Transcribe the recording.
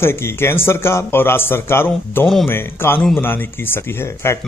है कि केंद्र सरकार और राज्य सरकारों दोनों में कानून बनाने की शक्ति है। फैक्ट।